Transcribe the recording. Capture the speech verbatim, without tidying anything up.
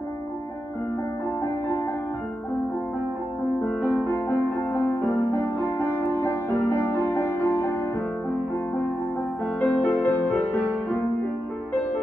(no speech)